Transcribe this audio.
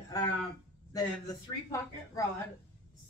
They have the 3-pocket rod.